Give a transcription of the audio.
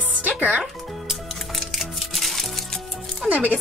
Sticker. And then we get